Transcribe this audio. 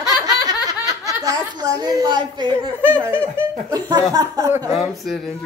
That's Lennon, my favorite part. Mom said.